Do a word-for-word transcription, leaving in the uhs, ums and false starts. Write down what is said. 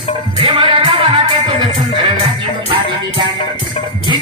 ପ୍ରେମର ଗମନ କେତେ ସୁନ୍ଦର ଲାଗିବ ପାରିଲି ଜାଣି।